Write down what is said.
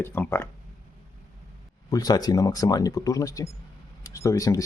Ампер. Пульсації на максимальній потужності 180.